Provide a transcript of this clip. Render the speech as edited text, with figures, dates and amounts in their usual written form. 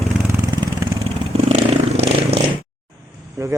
Hello.